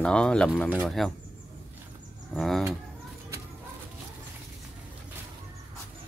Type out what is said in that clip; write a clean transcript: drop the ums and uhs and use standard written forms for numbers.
Nó lùm mà mọi người thấy không? Đó.